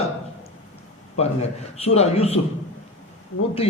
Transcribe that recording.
பாருங்க, சூரா யூசுப் 100.